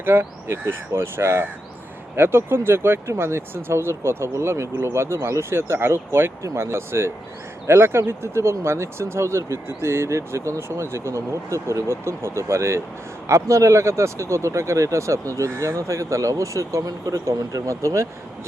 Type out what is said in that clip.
টাকা 21 পয়সা। এতক্ষণ যে কয়েকটি মানি এক্সচেঞ্জ হাউসের কথা বললাম, এগুলো বাদে মালয়েশিয়াতে আরও কয়েকটি মানি আছে। এলাকা ভিত্তিতে এবং মানি এক্সচেঞ্জ হাউসের ভিত্তিতে এই রেট যে কোনো সময় যে কোনো মুহূর্তে পরিবর্তন হতে পারে। আপনার এলাকাতে আজকে কত টাকা রেট আছে, আপনার যদি জানা থাকে তাহলে অবশ্যই কমেন্ট করে কমেন্টের মাধ্যমে।